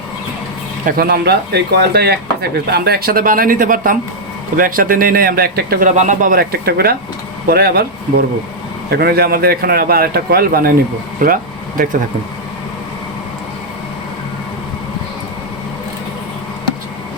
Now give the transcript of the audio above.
এখন আমরা এই কয়েলটাই এক পিস এক পিস আমরা একসাথে বানিয়ে নিতে পারতাম, তবে একসাথে নেই নেই, আমরা একটা একটা করে বানাবো, আবার একটা একটা করে পরে আবার ভরবো। এখন এই যে আমাদের এখানে আবার আরেকটা কয়েল বানিয়ে নিব, আপনারা দেখতে থাকুন।